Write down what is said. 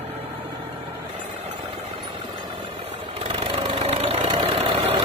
(no speech)